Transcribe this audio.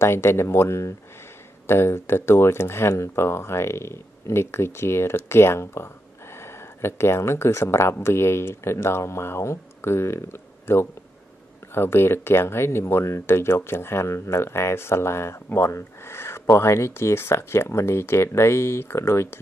តែងតែនិមន្តទៅទទួលចង្ហាន់បើហើយនេះគឺជារគាំងបើរគាំងហ្នឹងគឺសម្រាប់វាយនៅដល់ម៉ោងគឺលោកវាយរគាំងហើយនិមន្តទៅយកចង្ហាន់នៅឯសាលាបុណ្យបើហើយនេះជាសក្យមុនីចេតិយក៏ដូច។